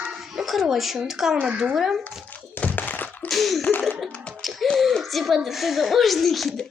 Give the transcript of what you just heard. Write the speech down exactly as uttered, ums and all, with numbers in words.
Ну, короче, вот така вона дура. Типа, ти наушники.